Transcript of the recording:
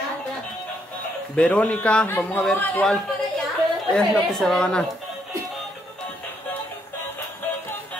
Verónica, vamos a ver cuál es lo que se va a ganar.